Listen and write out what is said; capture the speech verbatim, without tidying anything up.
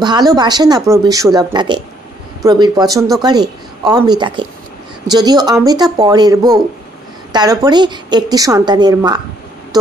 ভালোবাসে না প্রবীর সুলগ্নাকে। প্রবীর পছন্দ করে অমৃতাকে, যদিও অমৃতা পরের বউ, তার উপরে একটি সন্তানের মা।